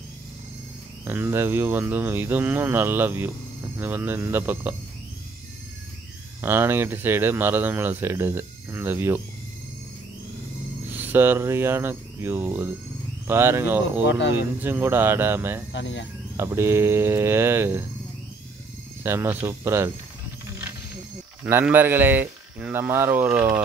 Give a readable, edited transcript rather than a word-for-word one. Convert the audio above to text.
அந்த வியூ வந்து இதுவும் நல்ல வியூ. இது வந்து இந்த பக்கம் ஆனைகட்டி சைடு, மருதமலை சைடு. இது இந்த வியூ சரியான வியூ. அது பாருங்க, ஒரு இன்ச்சும் கூட ஆடாமல் அப்படியே செம்ம சூப்பராக இருக்குது. நண்பர்களே, இந்த மாதிரி ஒரு